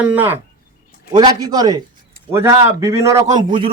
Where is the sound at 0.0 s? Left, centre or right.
Centre.